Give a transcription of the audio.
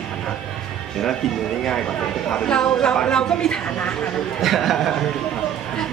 เดี๋ยวเรากินง่ายๆก่อนเดี๋ยวจะพาไป เราก็มีฐานะค่ะ